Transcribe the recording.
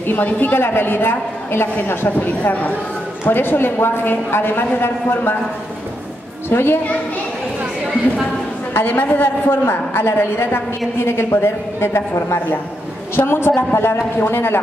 Y modifica la realidad en la que nos socializamos. Por eso el lenguaje, además de dar forma... ¿Se oye? Además de dar forma a la realidad, también tiene que el poder de transformarla. Son muchas las palabras que unen a la